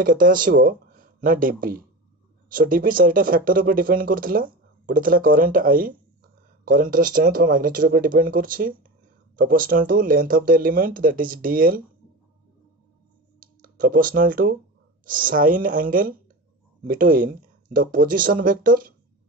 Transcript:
କେତେ ଆସିବ ନା DB. Show DB ଚାରିଟା ଫ୍ୟାକ୍ଟର ଉପରେ ଡିପେଣ୍ଡ କରୁଥିଲା। ଗୋଟେ ଥିଲା କରେଣ୍ଟ I, କରେଣ୍ଟର strength ବା ମାଗ୍ନିଚ୍ୟୁଡ଼ ଉପରେ ଡିପେଣ୍ଡ କରୁଛି, proportional to length of the element, that is dl, proportional to sine angle between the position vector.